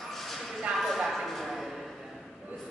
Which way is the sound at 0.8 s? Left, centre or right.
Centre.